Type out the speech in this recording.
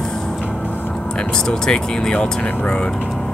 I'm still taking the alternate road.